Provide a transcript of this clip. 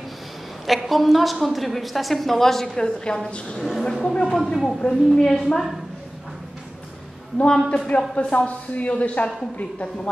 É que como nós contribuímos, está sempre na lógica de realmente dos regimes, mas como eu contribuo para mim mesma, não há muita preocupação se eu deixar de cumprir. Portanto, não